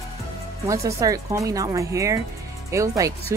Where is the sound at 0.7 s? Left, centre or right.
Centre.